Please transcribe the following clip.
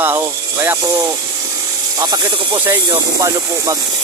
Kaya po, papakita ko po sa inyo kung paano po mag